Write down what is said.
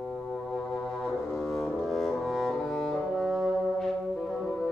(no speech)